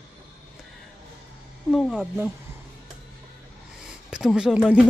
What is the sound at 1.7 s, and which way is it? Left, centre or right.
Speech, centre.